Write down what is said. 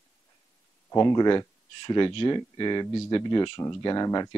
Kongre süreci bizde biliyorsunuz genel merkez.